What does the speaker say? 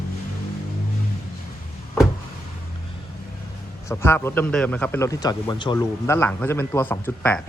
สภาพรถเดิมๆนะครับ เป็นรถที่จอดอยู่บนโชว์รูม ด้านหลังก็จะเป็นตัว 2.8